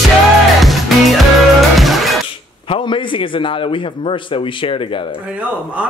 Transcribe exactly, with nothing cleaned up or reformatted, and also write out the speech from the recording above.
Shut me up. How amazing is it now that we have merch that we share together? I know, I'm